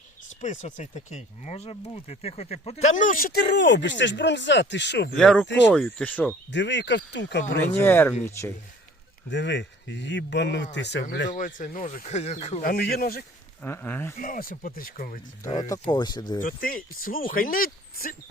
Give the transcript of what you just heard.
Спис оцей такий. Може бути, тихо ти. Та ну що ти робиш? Це ж бронза, ти що, блядь? Я рукою, ти що? Диви, яка втулка Не бронзова. нервничай. Диви, їбанутися, блядь. Ну давай цей ножик, якого. А ну є ножик? Ну, ось патичком. Та такого сюди. То ти, слухай, не це.